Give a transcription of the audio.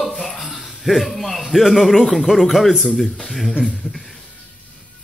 Jednom rukom, ko rukavicom digo.